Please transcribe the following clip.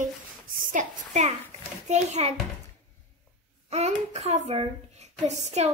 Stepped back. They had uncovered the skeleton.